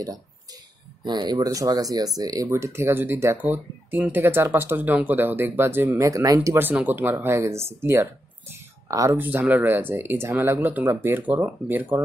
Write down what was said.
এটা। হ্যাঁ, এই বইটা তো সবার কাছেই আছে। এই বইটির থেকে যদি দেখো 3 থেকে 4-5টা যদি অঙ্ক দেখো, দেখবা যে 90% অঙ্ক তোমার হয়ে গেছে ক্লিয়ার। আরও কিছু ঝামেলা রয়ে আছে, এই ঝামেলাগুলো তোমরা বের করো, বের করার।